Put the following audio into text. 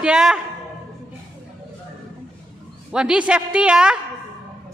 Ya. Wandi safety ya.